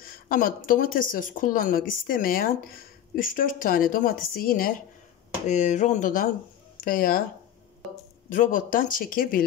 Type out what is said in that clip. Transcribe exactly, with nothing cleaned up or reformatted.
Ama domates sos kullanmak istemeyen üç dört tane domatesi yine e, rondodan veya robottan çekebilir.